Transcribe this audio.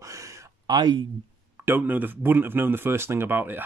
I don't know, wouldn't have known the first thing about it.